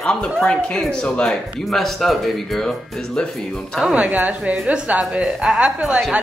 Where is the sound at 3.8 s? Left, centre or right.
Centre.